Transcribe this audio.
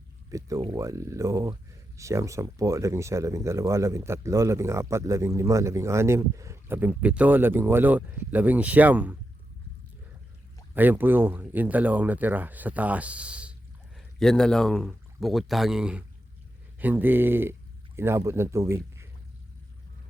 7, 8, 9, 10, 11, 12, 13, 14, 15, 16, 17, 18, 19. Ayun po yung dalawang natira sa taas. Yan na lang bukod tanging hindi inabot ng tubig.